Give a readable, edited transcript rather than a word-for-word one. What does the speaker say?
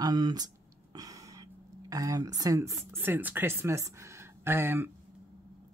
And since Christmas,